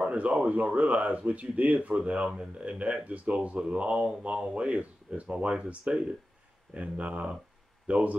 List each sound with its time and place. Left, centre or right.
0.0 s speech: right